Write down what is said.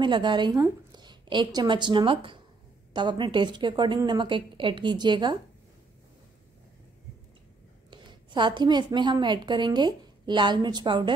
मैं लगा रही हूँ 1 चम्मच नमक, तो आप अपने टेस्ट के अकॉर्डिंग नमक ऐड कीजिएगा। साथ ही में इसमें हम ऐड करेंगे लाल मिर्च पाउडर।